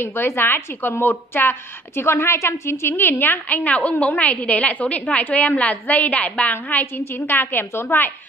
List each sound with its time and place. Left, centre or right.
0.0 s a woman's voice: left